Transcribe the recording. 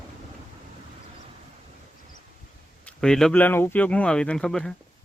પછી ડબલાનો ઉપયોગ શું આવે તને ખબર છે?